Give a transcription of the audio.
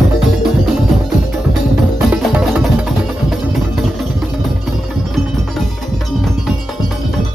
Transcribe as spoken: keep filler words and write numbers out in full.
(no speech)